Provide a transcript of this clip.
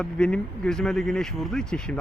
Benim gözüme de güneş vurduğu için şimdi.